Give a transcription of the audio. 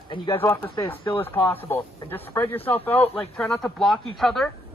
And you guys will have to stay as still as possible. And just spread yourself out, like try not to block each other.